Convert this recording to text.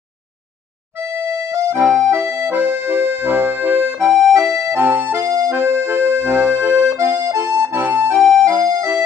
(no speech)